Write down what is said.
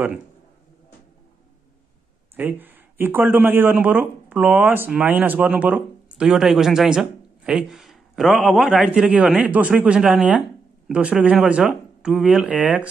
गर्ने है। इक्वल टुमा के गर्नु पर्यो? प्लस माइनस गर्नु पर्यो, दुईवटा इक्वेसन चाहिन्छ है। र अब राइटतिर के गर्ने? दोस्रो इक्वेसन राख्ने। यहाँ दोस्रो इक्वेसन कति छ? 12x।